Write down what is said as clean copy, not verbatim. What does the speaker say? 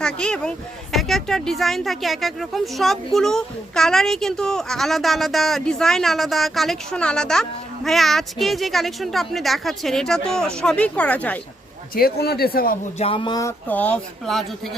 থাকে এবং এক একটা ডিজাইন থাকে এক এক রকম, সবগুলো কালারে কিন্তু আলাদা আলাদা ডিজাইন, আলাদা কালেকশন আলাদা। ভাইয়া, আজকে যে কালেকশনটা আপনি দেখাচ্ছেন এটা তো সবই করা যায়। যে কোনো ড্রেসে পাবো, জামা, টপস, প্লাজো থেকে।